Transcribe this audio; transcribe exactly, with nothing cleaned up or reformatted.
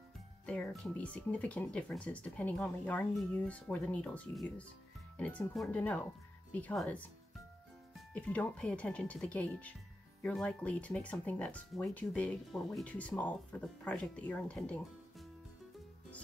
There can be significant differences depending on the yarn you use or the needles you use, and it's important to know because if you don't pay attention to the gauge, you're likely to make something that's way too big or way too small for the project that you're intending.